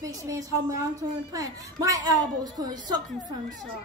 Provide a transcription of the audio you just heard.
Big man's help me onto the plan. My elbows going sucking from.